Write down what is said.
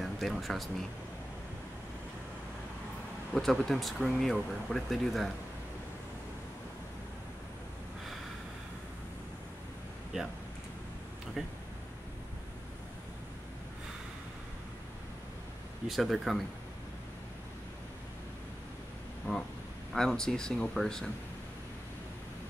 They don't trust me. What's up with them screwing me over? What if they do that? Yeah. Okay. You said they're coming. Well, I don't see a single person.